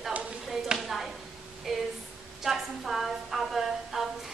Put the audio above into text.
That will be played on the night is Jackson 5, ABBA, Elvis.